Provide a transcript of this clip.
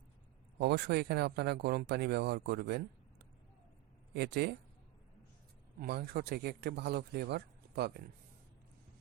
অবশ্যই এখানে আপনারা গরম পানি ব্যবহার করবেন, এতে মাংস থেকে একটি ভালো ফ্লেভার পাবেন।